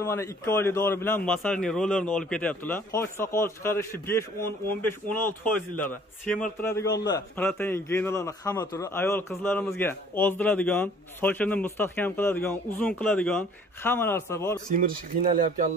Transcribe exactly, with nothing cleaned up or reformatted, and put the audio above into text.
Mana ikki oylik dori bilan massajniy rollerni olib ketyaptilar. Soch soqol chiqarishi besh, o'n, o'n besh, o'n olti foizlari. Semirtiradiganlar, protein, genlarni hamma turi ayol qizlarimizga ozdiradigan, sochini mustahkam qiladigan, uzun qiladigan hamma narsa bor. Semirishga qiynalayotgan.